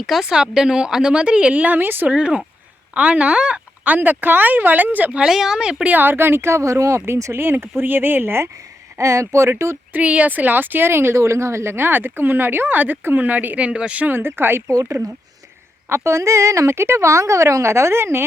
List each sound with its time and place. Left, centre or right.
0.0 s a woman's voice: centre; by 2.1 s right
2.1 s a woman's voice: centre
5.2 s a woman's voice: centre
5.9 s speech: right
7.3 s speech: right
9.0 s a woman's voice: right
9.9 s speech: right
14.1 s speech: right
15.9 s a woman's voice: right